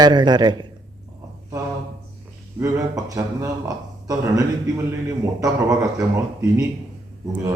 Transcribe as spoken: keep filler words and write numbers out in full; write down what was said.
राहणार आहे? आत्ता वेगवेगळ्या पक्षातनं आत्ता रणनीती म्हणले मोठा प्रभाग असल्यामुळं तिन्ही उमेदवार.